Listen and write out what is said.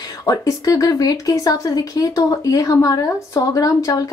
और इसके अगर वेट के हिसाब से देखिए तो ये हमारा 100 ग्राम चावल का।